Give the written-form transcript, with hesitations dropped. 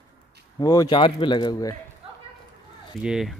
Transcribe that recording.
वो चार्ज पे लगा हुआ है। ये।